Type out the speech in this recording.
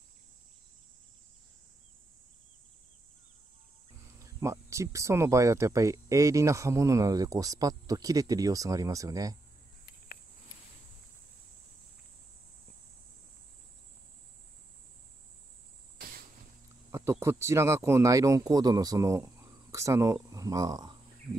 チップソーの場合だとやっぱり鋭利な刃物なので、こうスパッと切れてる様子がありますよね。あとこちらがこうナイロンコードのその草の、